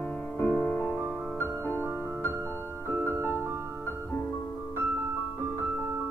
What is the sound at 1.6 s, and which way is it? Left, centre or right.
Music, left.